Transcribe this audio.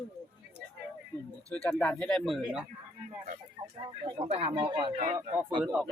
เดี๋ยวช่วยกันดันให้ได้หมื่นเนาะ เดี๋ยวผมไปหาหมอก่อนเพราะฟื้นออก